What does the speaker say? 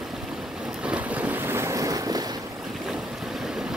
(no speech)